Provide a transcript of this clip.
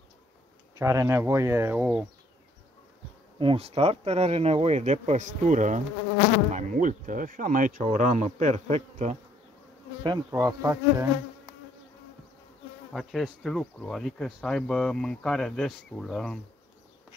Ce are nevoie un starter? Are nevoie de păstură mai multă și am aici o ramă perfectă pentru a face acest lucru, adică să aibă mâncare destulă.